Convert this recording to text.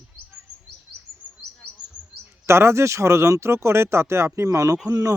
তারা যে ষড়যন্ত্র করে তাতে আপনি মনক্ষুণ্ণ।